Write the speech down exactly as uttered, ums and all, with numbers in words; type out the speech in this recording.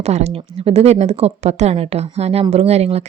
പറഞ്ഞു. അപ്പോൾ ഇത് വരുന്നത് കൊപ്പത്താണ് കേട്ടോ. ആ നമ്പറും കാര്യങ്ങളൊക്കെ.